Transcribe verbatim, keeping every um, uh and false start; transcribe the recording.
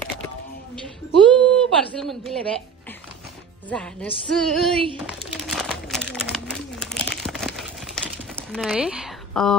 उ पार्सेल मोनफैलायबाय, जानोसै नै।